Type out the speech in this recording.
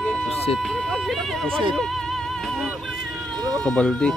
Pusit. Pusit. Kabaldi.